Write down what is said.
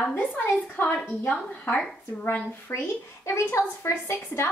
This one is called Young Hearts Run Free. It retails for $6.